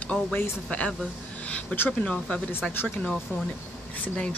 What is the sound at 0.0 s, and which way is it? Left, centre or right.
Speech, left.